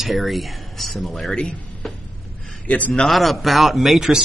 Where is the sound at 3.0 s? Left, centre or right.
Centre.